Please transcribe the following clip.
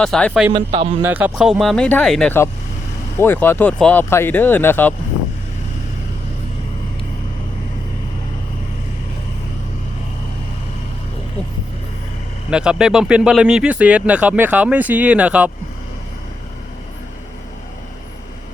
สายไฟมันต่ำนะครับ เข้ามาไม่ได้นะครับ โอ้ยขอโทษขออภัยเด้อนะครับ นะครับ ได้บำเพ็ญบารมีพิเศษนะครับแม่ขาวแม่ชีนะครับ